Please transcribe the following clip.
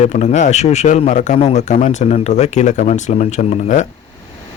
பண்ணுங்கள். As usual மறக்காமல் உங்கள் கமெண்ட்ஸ் என்னன்றதை கீழே கமெண்ட்ஸில் மென்ஷன் பண்ணுங்கள்.